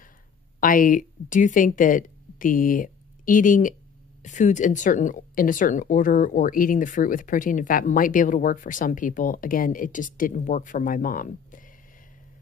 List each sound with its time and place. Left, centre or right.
0.6 s speech: left